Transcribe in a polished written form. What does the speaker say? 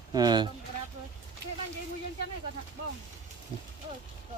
អឺ គេបាននិយាយមួយយើងចឹងឯងគាត់ថាបង។